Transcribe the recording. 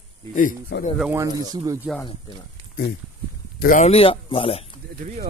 အေးဟုတ်တယ်ရဝမ်ဒီစုလို့ကြားတယ်။အေးဒကာလေးကဗာလဲ တပည့်။